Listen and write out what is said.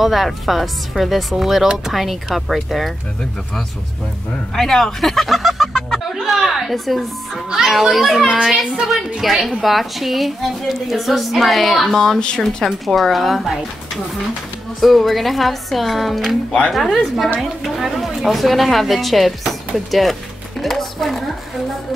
All that fuss for this little tiny cup right there. I think the fuss was back there. I know. So did I. This is Allie's and mine. We get hibachi. This is my mom's shrimp tempura. Ooh, we're gonna have some. That is mine. I don't know. Also gonna have the chips with dip.